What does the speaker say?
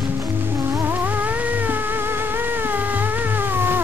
(no speech)